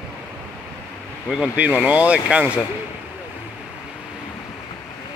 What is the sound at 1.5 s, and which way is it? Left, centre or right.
Speech, centre.